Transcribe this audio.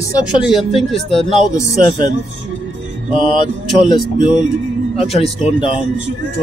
Actually, I think it's now the seventh tallest building. Actually, it's gone down. It